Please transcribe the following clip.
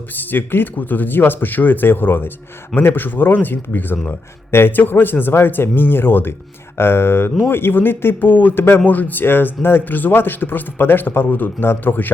клітку, то тоді вас почує цей охоронець. Мене почув охоронець, він побіг за мною. Ці охоронці називаються міні-роди. Ну і вони, типу, тебе можуть наелектризувати, що ти просто впадеш на трохи часу.